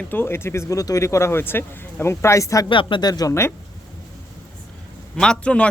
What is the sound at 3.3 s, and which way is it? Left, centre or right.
Speech, left.